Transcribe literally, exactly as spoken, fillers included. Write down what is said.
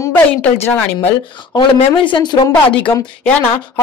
ரொம்ப இன்டெலிஜென்டான அனிமல். அவங்களோட memory sense ரொம்ப அதிகம். ஏன்னா.